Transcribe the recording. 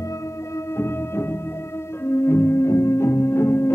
(no speech)